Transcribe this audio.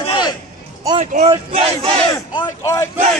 Oink, oink, oink, oink.